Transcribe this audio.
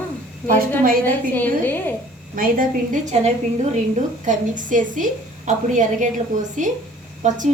First మైదా పిండి, శనగపిండి రెండు మిక్స్ చేసి అప్పుడు ఎర్రగడ్డలు కోసి పచ్చి.